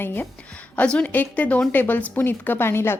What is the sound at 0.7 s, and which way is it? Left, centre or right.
Speech, centre.